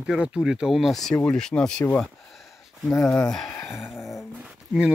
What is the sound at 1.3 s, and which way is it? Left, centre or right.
Speech, centre.